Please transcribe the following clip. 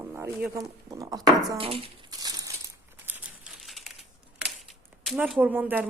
Onları yığım, bunu atacağam. Bunlar hormon dərman.